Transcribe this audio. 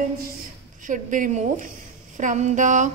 Should be removed from the